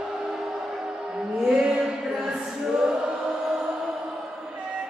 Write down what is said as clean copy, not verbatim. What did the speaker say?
Mientras yo.